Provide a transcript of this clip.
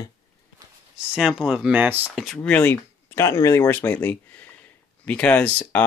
Sample of mess. It's really gotten really worse lately because